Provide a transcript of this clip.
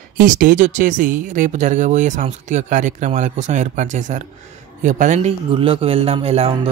ఈ స్టేజ్ వచ్చేసి రేపు జరగబోయే సాంస్కృతిక కార్యక్రమాల కోసం ఏర్పాటు చేశారు. ఇక పదండి గుడిలోకి వెళ్దాం, ఎలా ఉందో.